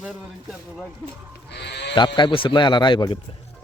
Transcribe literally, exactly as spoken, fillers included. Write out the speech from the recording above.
ताप काय बसत नाही आला राय बघत.